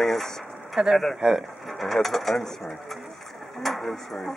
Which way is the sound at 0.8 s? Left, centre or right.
Right.